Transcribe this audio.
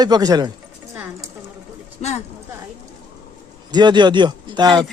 ପକେଇ ସାରିଲଣି? ନା ନା, ତମର ପଡିଛି। ଦିଅ ଦିଅ ଦିଅ ତା।